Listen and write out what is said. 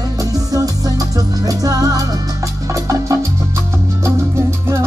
Deliciosa insospechada, porque.